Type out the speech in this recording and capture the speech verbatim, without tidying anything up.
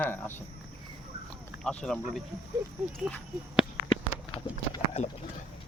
হ্যাঁ, আসেন আসেন, আমরা দেখি।